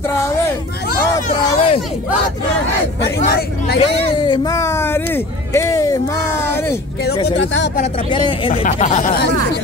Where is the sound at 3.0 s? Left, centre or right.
Left.